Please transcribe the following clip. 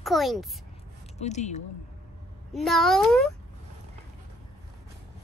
Coins. Pwede yun. No.